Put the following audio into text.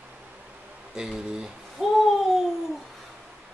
80. Ooh.